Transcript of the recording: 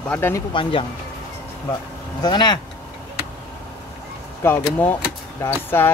Badan ni pun panjang. Nampak? Masuk sana. Kau gemuk, dasar.